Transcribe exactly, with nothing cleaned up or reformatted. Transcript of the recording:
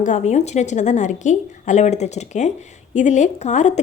மாங்காவையும் சின்ன சின்னதாக நறுக்கி அளவெடுத்து வச்சுருக்கேன். இதிலே காரத்துக்கு.